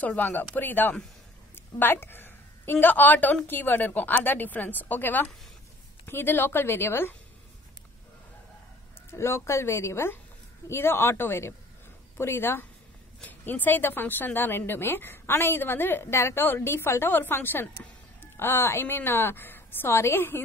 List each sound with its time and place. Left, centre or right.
0.0 s a woman's voice: left
9.1 s speech: left